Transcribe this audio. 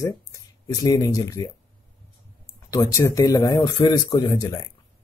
से, इसलिए नहीं जल रही है। तो अच्छे से तेल लगाएं और फिर इसको जो है जलाएं।